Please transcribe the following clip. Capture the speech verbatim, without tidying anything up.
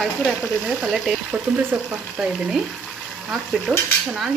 ಕಾಯಿ ತುರಿ ಹಾಕೋದ್ರಿಂದ ಪಲ್ಯ ಟೇಸ್ಟ್. ಕೊತ್ತಂಬರಿ ಸೊಪ್ಪು ಹಾಕ್ತಾಯಿದ್ದೀನಿ. ಹಾಕ್ಬಿಟ್ಟು ಚೆನ್ನಾಗಿ.